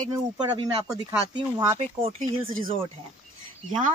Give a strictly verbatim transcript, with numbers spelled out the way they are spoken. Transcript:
में ऊपर अभी मैं आपको दिखाती हूँ, वहाँ पे कोटली हिल्स रिजॉर्ट है। यहाँ।